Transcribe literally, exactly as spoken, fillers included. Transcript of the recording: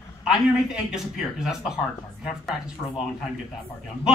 I'm gonna make the eight disappear because that's the hard part. You have to practice for a long time to get that part down. But